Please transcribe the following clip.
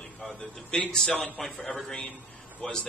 The big selling point for Evergreen was